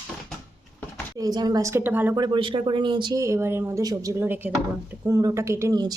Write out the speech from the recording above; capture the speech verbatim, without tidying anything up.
এই যে আমি বাস্কেটটা ভালো করে পরিষ্কার করে নিয়েছি, এবার এর মধ্যে সবজিগুলো রেখে দেবো। কুমড়োটা কেটে নিয়েছি।